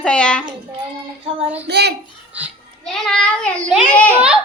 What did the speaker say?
થયા? બેન. બેન.